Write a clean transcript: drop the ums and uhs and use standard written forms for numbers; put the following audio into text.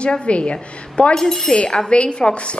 De aveia. Pode ser aveia em flocos.